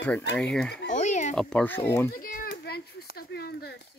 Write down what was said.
Print right here. Oh yeah. A partial one.